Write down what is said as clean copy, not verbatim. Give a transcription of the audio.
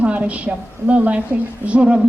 Згарища, лелеки, журавлі.